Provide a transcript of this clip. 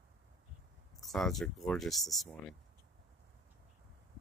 Clouds are gorgeous this morning.